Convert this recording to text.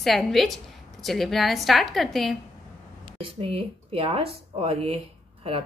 Sandwich. तो चलिए बनाना start करते हैं। इसमें ये प्याज और ये हरा।